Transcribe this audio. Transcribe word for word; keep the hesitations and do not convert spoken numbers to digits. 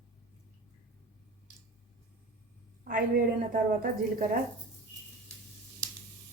Oil వేడైన తర్వాత జీలకర్ర.